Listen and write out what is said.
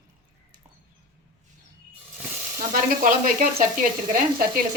நான் பாருங்கள், குழம்பு வைக்க ஒரு சட்டி வச்சுருக்கிறேன். சட்டியில்.